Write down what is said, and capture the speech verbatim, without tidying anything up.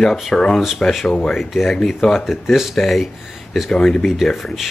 Up's her own special way. Dagny thought that this day is going to be different.